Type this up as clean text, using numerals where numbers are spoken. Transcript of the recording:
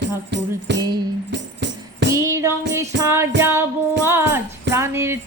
ঠাকুরকে। কি রঙে সাজাবো আজ প্রাণের।